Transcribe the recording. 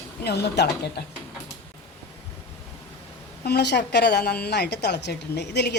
ഇനി ഒന്ന് തിളക്കട്ടെ. നമ്മൾ ശർക്കര നന്നായിട്ട് തിളച്ചിട്ടുണ്ട്. ഇതിലേക്ക്